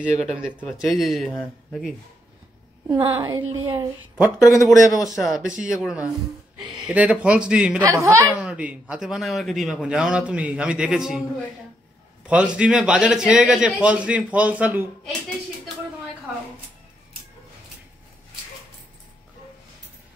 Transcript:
জায়গাটা আমি দেখতে পাচ্ছি, এই যে, হ্যাঁ নাকি না এলিয়ার ফট করে কিন্তু পড়ে যাবে অবশ্যই, বেশি ইয়ে করো না। এটা এটা ফলস ডিম, এটা হাতে বানানো ডিম, হাতে বানায় অনেকে ডিম এখন, জানো না তুমি? আমি দেখেছি ফলস ডিমে বাজারে ছেয়ে গেছে, ফলস ডিম, ফলস আলু। এইটাই সিদ্ধ করে তোমায় খাওয়াবো।